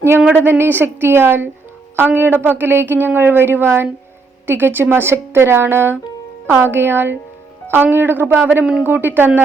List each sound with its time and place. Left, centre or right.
0.4 s a woman's voice: right